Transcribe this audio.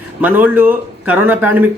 మనోళ్ళు corona pandemic.